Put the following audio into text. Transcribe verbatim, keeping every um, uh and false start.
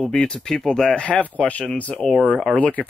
Will be to people that have questions or are looking.